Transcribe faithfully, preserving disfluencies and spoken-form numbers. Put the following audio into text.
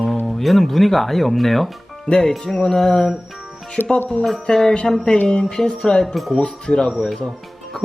어, 얘는 무늬가 아예 없네요. 네, 이 친구는 Super Pastel Champagne Pinstripe Ghost라고 해서.